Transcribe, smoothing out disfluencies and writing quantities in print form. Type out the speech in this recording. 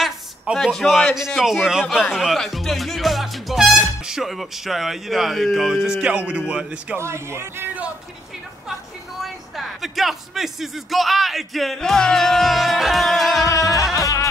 I've got the works, don't worry, I've got the works. Dude, you don't actually got it. Shut him up straight away, you know how it goes. Let's get on with the work, let's get on with the work. You lot, can you keep the fucking noise down? The gaff's missus has got out again!